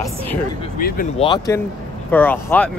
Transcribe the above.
We've been walking for a hot